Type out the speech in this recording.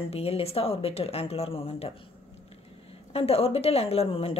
And BL is the orbital angular momentum. And the orbital angular momentum.